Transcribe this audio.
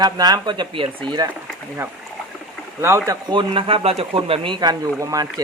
ครับน้ำก็จะเปลี่ยนสีแล้วนี่ครับ เราจะคนนะครับ เราจะคนแบบนี้กันอยู่ประมาณ